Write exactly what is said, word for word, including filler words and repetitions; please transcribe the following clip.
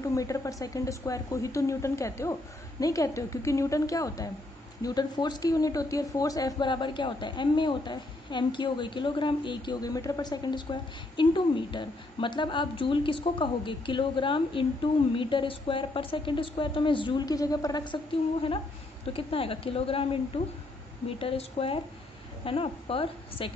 Meter per second square को ही तो Newton कहते हो, नहीं कहते हो? क्योंकि न्यूटन क्या होता है? न्यूटन फोर्स की यूनिट होती है। फोर्स एफ बराबर क्या होता है? एम ए होता है। एम की हो गई किलोग्राम, ए की हो गई meter per second square into meter। मतलब आप जूल किसको कहोगे? Kilogram into meter square per second square। तो मैं जूल की जगह पर रख सकती हूँ, है ना? तो कितना आएगा? Kilogram into metre square, है ना, पर सेकेंड।